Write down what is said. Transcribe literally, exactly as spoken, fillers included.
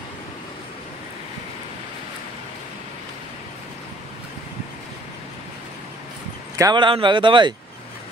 कहाँबाट आउनुभएको तपाईँ?